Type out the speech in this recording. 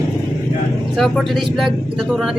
So for today's vlog, ituturo natin.